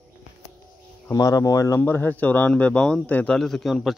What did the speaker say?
हमारा mobile number है 9452435125।